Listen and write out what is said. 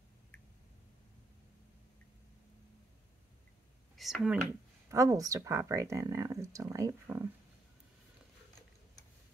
So many bubbles to pop right then. That was delightful.